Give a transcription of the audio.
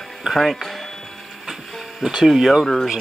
Crank the two Yoders.